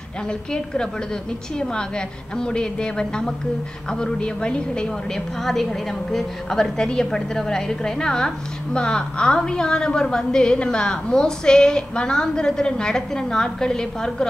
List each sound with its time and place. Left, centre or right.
0.3 s a woman's voice: centre